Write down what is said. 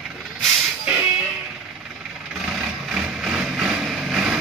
(no speech)